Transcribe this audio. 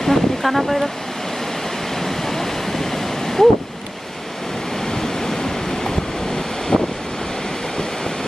Nah, ikan apa itu?